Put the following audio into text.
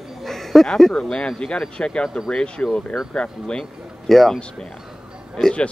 After it lands, you got to check out the ratio of aircraft length to wingspan. It's just